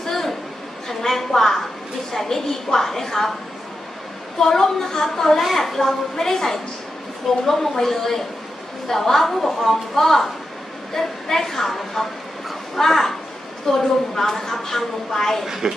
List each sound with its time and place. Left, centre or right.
0.0 s a sound: centre
0.8 s a woman's voice: centre
4.4 s a woman's voice: centre
15.4 s speech: centre